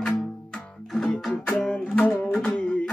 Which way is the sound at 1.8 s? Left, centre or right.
Left.